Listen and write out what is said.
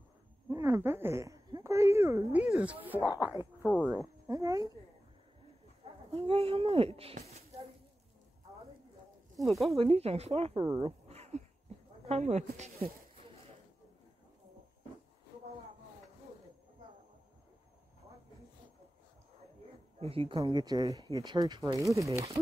Not bad. Okay, these is fly for real. Okay. Okay, how much? Look, I was like, these drinks fly for real. How much? If you come get your church rate, look at this.